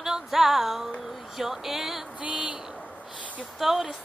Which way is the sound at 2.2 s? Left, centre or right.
Right.